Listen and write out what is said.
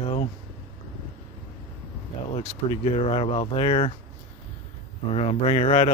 That looks pretty good right about there. We're going to bring it right